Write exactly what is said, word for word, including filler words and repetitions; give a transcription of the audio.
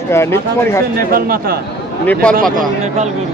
নীলফামারী হাট। নেপাল মাথা। নেপাল মাথা। নেপাল গরু।